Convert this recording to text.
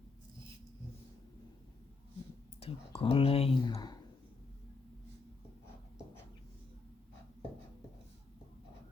To kolejna.